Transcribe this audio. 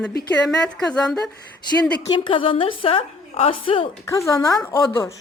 Bir kere Mert kazandı. Şimdi kim kazanırsa asıl kazanan odur.